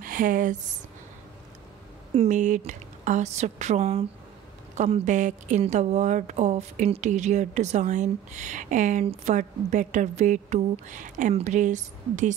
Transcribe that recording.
Has made a strong comeback in the world of interior design, and what better way to embrace this.